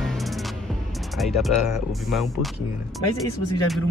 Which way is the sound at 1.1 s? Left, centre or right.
Centre.